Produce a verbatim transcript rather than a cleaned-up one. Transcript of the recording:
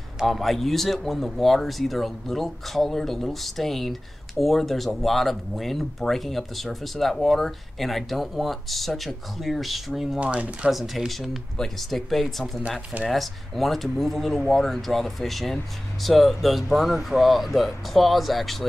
Um, I use it when the water's either a little colored, a little stained, or there's a lot of wind breaking up the surface of that water, and I don't want such a clear, streamlined presentation like a stick bait, something that finesse. I want it to move a little water and draw the fish in. So those burner claw, the claws actually,